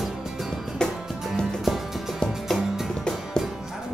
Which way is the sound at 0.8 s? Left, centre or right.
Centre.